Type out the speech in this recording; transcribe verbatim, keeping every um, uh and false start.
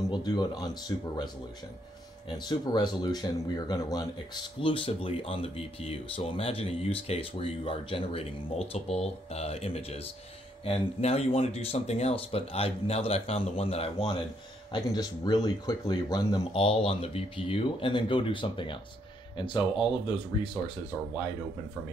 We'll do it on super resolution. And super resolution, we are gonna run exclusively on the V P U. So imagine a use case where you are generating multiple, uh, images, and now you wanna do something else, but I now that I found the one that I wanted, I can just really quickly run them all on the V P U and then go do something else. And so all of those resources are wide open for me.